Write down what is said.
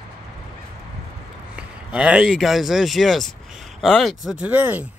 All right, you guys, there she is. All right, so today